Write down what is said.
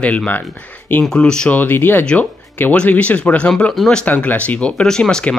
Incluso diría yo que Wesley Vissers, por ejemplo, no es tan clásico, pero sí más que